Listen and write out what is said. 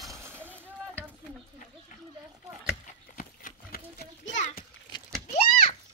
بیا. بیا.